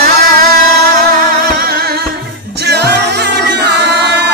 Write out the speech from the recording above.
Jamuna.